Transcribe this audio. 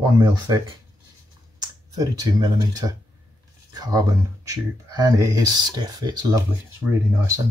1 mil thick, 32 millimeter carbon tube, and it is stiff. It's lovely. It's really nice. And